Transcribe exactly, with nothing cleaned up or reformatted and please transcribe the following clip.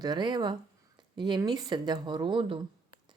Дерева, є місце для городу.